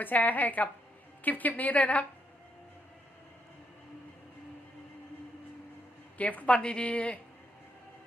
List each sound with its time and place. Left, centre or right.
0.0 s a woman's voice: left
6.1 s speech: left